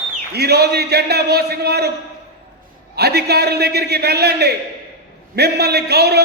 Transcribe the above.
ఈ రోజు ఈ జెండా మోసిన వారు అధికారుల దగ్గరికి వెళ్ళండి, మిమ్మల్ని గౌరవ.